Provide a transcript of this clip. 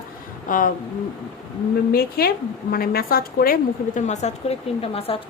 মেখে, মানে ম্যাসাজ করে, মুখের ভিতর ম্যাসাজ করে, ক্রিমটা ম্যাসাজ।